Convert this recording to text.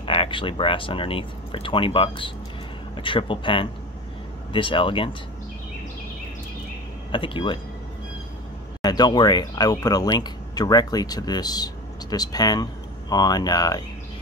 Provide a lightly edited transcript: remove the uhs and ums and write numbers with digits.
Actually brass underneath for 20 bucks, a triple pen, this elegant, I think you would. Now, don't worry, I will put a link directly to this pen on.